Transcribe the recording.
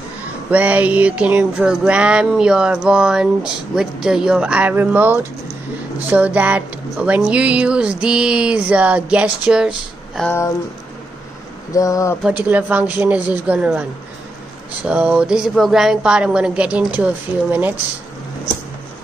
where you can program your wand with your iRemote, so that when you use these gestures, the particular function is just gonna run. So this is the programming part. I'm gonna get into a few minutes.